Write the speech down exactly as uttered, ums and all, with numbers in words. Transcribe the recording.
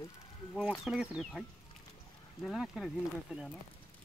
বড় মাছ চলে গেছে রে ভাই, দিলে না কেন ঝিম করে চলে গেল।